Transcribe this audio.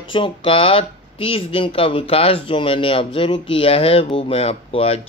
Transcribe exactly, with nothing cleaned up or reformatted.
बच्चों का तीस दिन का विकास जो मैंने ऑब्जर्व किया है वो मैं आपको आज।